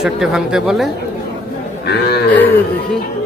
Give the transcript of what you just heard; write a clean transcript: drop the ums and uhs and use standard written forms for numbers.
65 ভাঙতে বলে। এই দেখি।